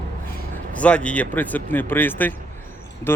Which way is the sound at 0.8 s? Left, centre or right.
Centre.